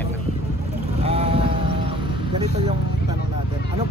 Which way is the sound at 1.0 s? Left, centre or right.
Centre.